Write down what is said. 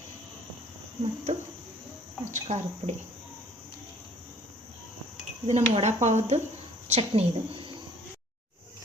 ಮತ್ತು ಅಚ್ಚ ಖಾರದ ಪುಡಿ. ಇದು ನಮ್ಮ ವಡಾಪಾವದ್ದು ಚಟ್ನಿ ಇದು.